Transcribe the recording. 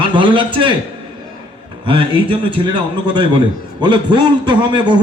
গান ভালো লাগছে? হ্যাঁ, এই জন্য ছেলেরা অন্য কথাই বলে, বলে ভুল তো হামে বহু।